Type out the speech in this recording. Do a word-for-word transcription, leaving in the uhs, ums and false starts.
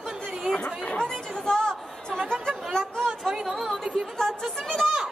분들이 저희를 환호해 주셔서 정말 깜짝 놀랐고 저희 너무 오늘 기분 다 좋습니다.